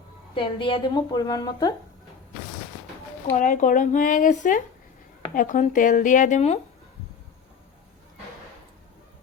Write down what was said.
তেল দিয়া দেবো পরিমাণ মতো। কড়াই গরম হয়ে গেছে, এখন তেল দিয়া দেবো।